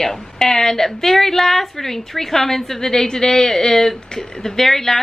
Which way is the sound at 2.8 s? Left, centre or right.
Left.